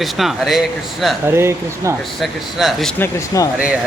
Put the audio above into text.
Krishna Hare Krishna Hare Krishna Krishna Krishna Krishna Krishna Hare.